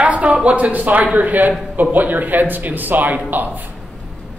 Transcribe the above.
That's not what's inside your head, but what your head's inside of.